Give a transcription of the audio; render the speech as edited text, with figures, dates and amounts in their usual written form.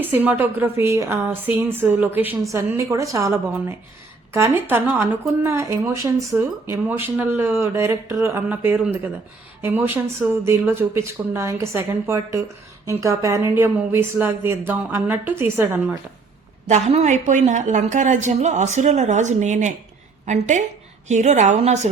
Cinematography, scenes, locations అన్నీ కూడా చాలా బాగున్నాయి. కానీ తను అనుకున్న emotions, emotional director అన్న పేరు ఉంది కదా, ఎమోషన్స్ దీనిలో చూపించకుండా ఇంకా సెకండ్ పార్ట్ ఇంకా pan India movies లాగా తీద్దాం అన్నట్టు తీసాడనమాట. దహనం అయిపోయిన లంకారాజ్యంలో అసురుల రాజు నేనే అంటే హీరో రావణాసురుడు.